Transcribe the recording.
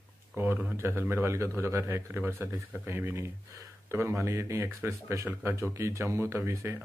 और जैसलमेर वाली का दो जगह रैक रिवर्सल है, इसका कहीं भी नहीं है। तो केवल मालिनी एक्सप्रेस स्पेशल का, जो कि जम्मू तवी से